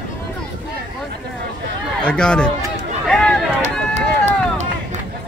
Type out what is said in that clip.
I got it.